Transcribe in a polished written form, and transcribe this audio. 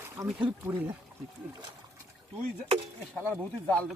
আমি খালি পড়ে যাচ্ছি। তুই শালার ভূতি জাল।